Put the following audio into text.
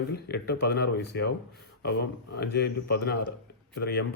8 16 പൈസയാവും. അപ്പം 5 × 16 എത്ര?